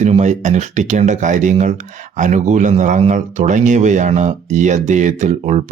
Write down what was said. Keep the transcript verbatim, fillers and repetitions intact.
നുമായി അനുഷ്ഠിക്കേണ്ട കാര്യങ്ങൾ, അനുകൂല നിറങ്ങൾ തുടങ്ങിയവയാണ് ഈ അധ്യായത്തിൽ ഉൾപ്പെടു.